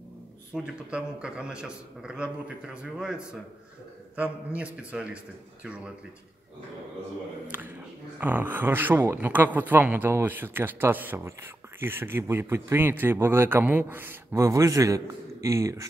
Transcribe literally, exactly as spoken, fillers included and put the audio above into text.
Судя по тому, как она сейчас работает и развивается, там не специалисты тяжелой атлетики. А, хорошо, но как вот вам удалось все-таки остаться? Вот какие шаги были предприняты, и благодаря кому вы выжили и